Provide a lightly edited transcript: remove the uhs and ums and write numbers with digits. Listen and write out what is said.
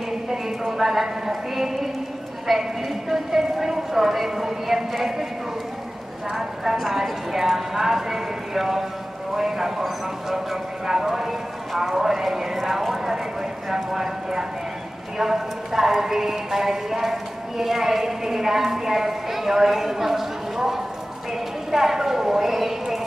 Entre todas las mujeres, y bendito es el fruto de tu vientre, Jesús. Santa María, Madre de Dios, ruega por nosotros pecadores, ahora y en la hora de nuestra muerte. Amén. Dios te salve María, llena eres de gracia, el Señor es contigo. Bendita tú eres.